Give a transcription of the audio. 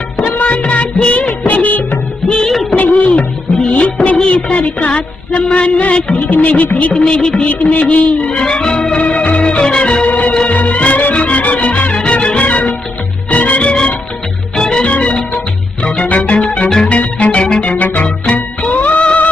जमाना ठीक नहीं, ठीक नहीं, ठीक नहीं सरकार, जमाना ठीक नहीं, ठीक नहीं, ठीक नहीं।